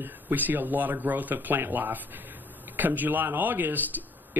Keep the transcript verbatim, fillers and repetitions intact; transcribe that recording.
We see a lot of growth of plant life. Come July and August,